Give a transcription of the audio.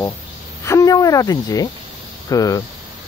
한명회라든지 그